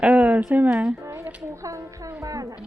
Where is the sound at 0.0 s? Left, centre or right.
Right.